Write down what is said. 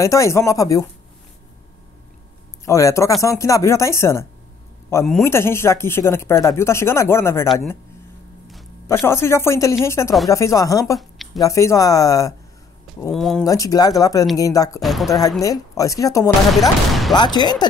Então é isso, vamos lá pra Bill. Olha, a trocação aqui na Bill já tá insana. Ó, muita gente já aqui chegando aqui perto da Bill. Tá chegando agora, na verdade, né? Platinum já foi inteligente, né, tropa? Já fez uma rampa, já fez um anti-glider lá pra ninguém dar counter-raid nele. Ó, esse aqui já tomou na Jabirá. Platinum tá.